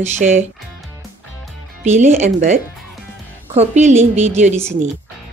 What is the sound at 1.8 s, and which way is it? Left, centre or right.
A woman's voice, right.